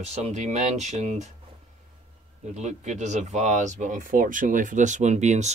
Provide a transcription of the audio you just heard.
If somebody mentioned it would look good as a vase, but unfortunately for this one being